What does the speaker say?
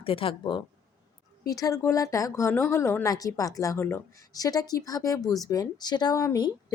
থাকবো। পিঠার গোলাটা ঘন হলো নাকি পাতলা হলো সেটা কিভাবে বুঝবেন সেটাও আমি।